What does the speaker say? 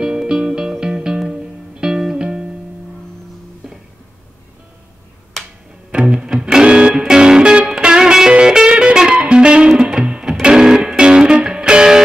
(no speech)